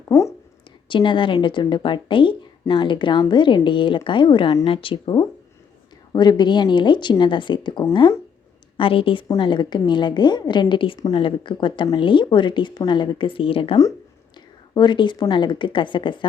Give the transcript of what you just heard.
சின்னதாக 2 துண்டு பட்டை, 4 கிராம்பு, 2 ஏலக்காய், ஒரு அன்னாச்சி பூ, ஒரு பிரியாணி இலை சின்னதாக சேர்த்துக்கோங்க. அரை டீஸ்பூன் அளவுக்கு மிளகு, 2 டீஸ்பூன் அளவுக்கு கொத்தமல்லி, 1 டீஸ்பூன் அளவுக்கு சீரகம், 1 டீஸ்பூன் அளவுக்கு கசகசா.